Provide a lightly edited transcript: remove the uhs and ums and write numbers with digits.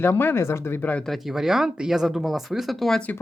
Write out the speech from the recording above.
Для мене я завжди вибираю третій варіант. Я задумала свою ситуацію.